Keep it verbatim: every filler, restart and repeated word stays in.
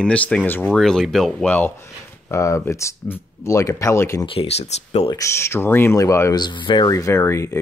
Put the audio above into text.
This thing is really built well. Uh, it's like a Pelican case. It's built extremely well. It was very, very